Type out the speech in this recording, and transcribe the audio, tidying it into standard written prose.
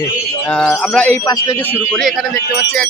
আমরা এই পাশ থেকে শুরু করি। এখানে দেখতে পাচ্ছি এক